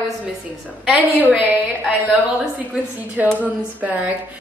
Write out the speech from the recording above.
I was missing some. Anyway, I love all the sequin details on this bag.